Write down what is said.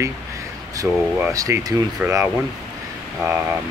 So stay tuned for that one.